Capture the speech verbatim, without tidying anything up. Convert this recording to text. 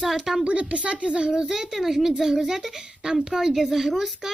Там буде писати "загрузити", нажміть "загрузити", там пройде загрузка.